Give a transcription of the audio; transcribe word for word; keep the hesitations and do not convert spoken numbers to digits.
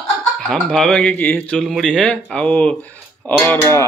हम भावेंगे कि ये चुलमुड़ी है और और।